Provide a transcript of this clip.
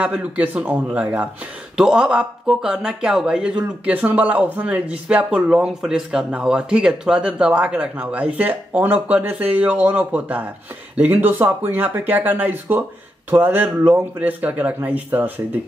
यहाँ पे location on रहेगा। तो अब आपको करना क्या होगा, ये जो लोकेशन वाला ऑप्शन है जिसपे आपको लॉन्ग प्रेस करना होगा, ठीक है, थोड़ा देर दबा के रखना होगा। इसे ऑन ऑफ करने से ये ऑन ऑफ होता है, लेकिन दोस्तों आपको यहाँ पे क्या करना है, इसको थोड़ा देर लॉन्ग प्रेस करके रखना है इस तरह से।